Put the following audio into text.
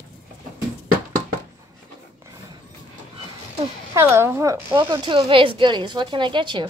Hello, welcome to Avae's Goodies. What can I get you?